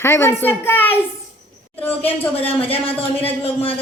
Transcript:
હાય વંશુ. મિત્રો, કેમ છો બધા? મજામાં? તો અમીરાજ બ્લોગમાં.